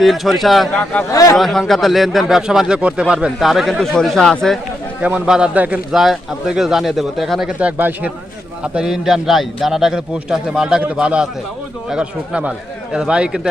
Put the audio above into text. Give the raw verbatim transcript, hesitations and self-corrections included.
তিল সরিষা সংখ্যাতে লেনদেন ব্যবসা বাণিজ্য করতে পারবেন। তারও কিন্তু সরিষা আছে, কেমন বাজার দেয় কিন্তু যায় আপনাকে জানিয়ে দেবো। তো এখানে কিন্তু এক ভাই আপনার ইন্ডিয়ান রাই দানাটা কিন্তু পোস্ট আছে, মালটা কিন্তু ভালো আছে, একবার শুকনা মাল। এ ভাই কিন্তু।